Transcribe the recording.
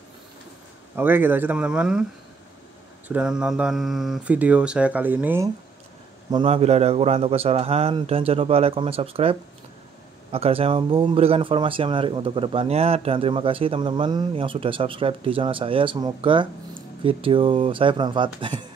Oke, gitu aja teman-teman. Sudah nonton video saya kali ini. Mohon maaf bila ada kekurangan atau kesalahan, dan jangan lupa like, comment, subscribe agar saya mampu memberikan informasi yang menarik untuk kedepannya. Dan terima kasih teman-teman yang sudah subscribe di channel saya. Semoga video saya bermanfaat.